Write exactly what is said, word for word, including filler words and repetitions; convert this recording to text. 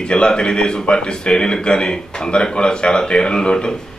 జిల్లా తెలుగుదేశం పార్టీ శ్రేణులకు కానీ అందరికి కూడా చాలా తీరని లోటు.